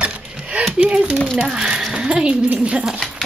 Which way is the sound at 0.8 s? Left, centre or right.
Right.